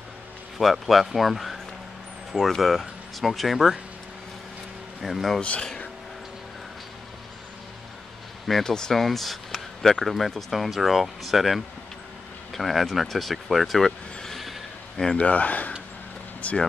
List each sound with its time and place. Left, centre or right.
0.6 s speech: centre
5.0 s speech: centre
5.4 s speech: left
8.5 s speech: centre
9.0 s speech: centre
15.1 s speech: left
16.3 s vehicle: left